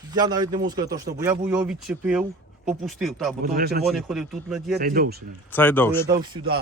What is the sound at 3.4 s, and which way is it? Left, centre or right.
Speech, right.